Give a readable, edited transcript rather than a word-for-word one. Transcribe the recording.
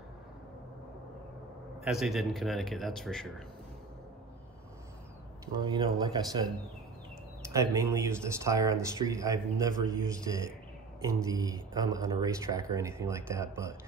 As they did in Connecticut, that's for sure. Well, you know, like I said, I've mainly used this tire on the street. I've never used it on a racetrack or anything like that, but